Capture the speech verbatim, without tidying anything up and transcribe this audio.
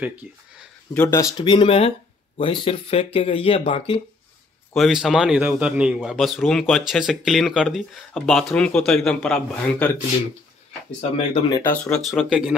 फेंकी। जो डस्टबिन में है वही सिर्फ फेंक के गई है, बाकी कोई भी सामान इधर उधर नहीं हुआ है। बस रूम को अच्छे से क्लीन कर दी। अब बाथरूम को तो एकदम बड़ा भयंकर क्लीन की, इस सब में एकदम नेटा सुरक सुरक के घिना।